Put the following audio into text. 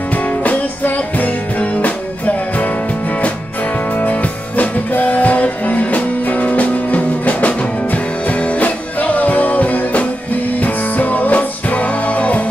Can't stop thinking about you, thinking about you. Didn't know it would be so strong.